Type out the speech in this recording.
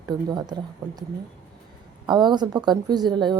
ಒಂದು ಆ ಥರ ಹಾಕ್ಕೊಳ್ತೀನಿ. ಆವಾಗ ಸ್ವಲ್ಪ ಕನ್ಫ್ಯೂಸ್ ಇರೋಲ್ಲ.